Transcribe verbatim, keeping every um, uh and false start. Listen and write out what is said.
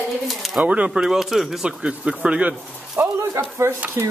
Oh, we're doing pretty well too. These look, look pretty good. Oh look, our first cube.